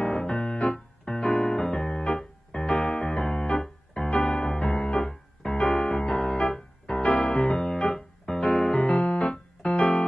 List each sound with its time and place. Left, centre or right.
0.0 s music: centre
8.7 s keyboard: left
9.7 s music: left